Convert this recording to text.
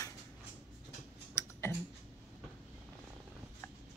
And